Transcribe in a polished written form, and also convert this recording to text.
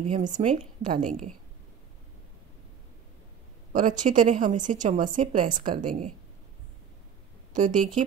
भी हम इसमें डालेंगे और अच्छी तरह हम इसे चम्मच से प्रेस कर देंगे। तो देखिए,